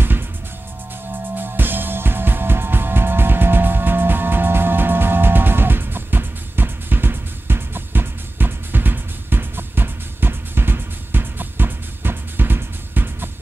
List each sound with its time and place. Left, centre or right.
1.3 s music: right